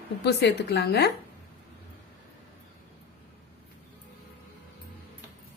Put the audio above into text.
உப்பு சேர்த்துக்கலாங்க.